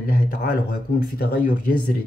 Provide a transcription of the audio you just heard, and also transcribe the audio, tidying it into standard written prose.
الله تعالى، وهيكون في تغير جذري.